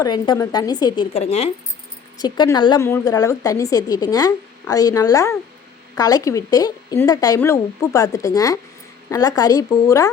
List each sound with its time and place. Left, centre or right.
0.0 s speech: centre
1.1 s speech: left